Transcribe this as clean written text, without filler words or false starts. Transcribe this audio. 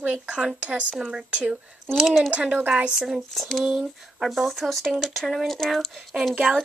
Contest number 2. Me and Nintendo Guy 17 are both hosting the tournament now, and